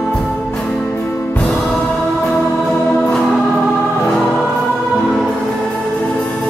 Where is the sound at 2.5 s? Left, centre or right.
Centre.